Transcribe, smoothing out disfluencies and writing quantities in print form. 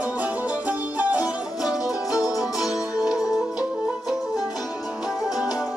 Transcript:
(no speech)